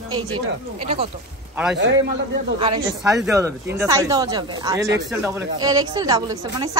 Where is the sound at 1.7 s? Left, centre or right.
Right.